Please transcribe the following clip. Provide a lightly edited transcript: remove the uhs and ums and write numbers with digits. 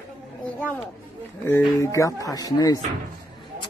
Гапаш нест.